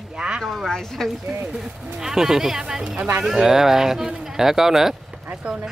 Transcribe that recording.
Dạ. Coi hoài sân. À, bà đi. À, bà. À, cô nữa. À, cô nữa.